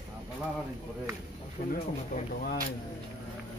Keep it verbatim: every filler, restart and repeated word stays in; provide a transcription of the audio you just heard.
Apalagi Korea. Teman-teman.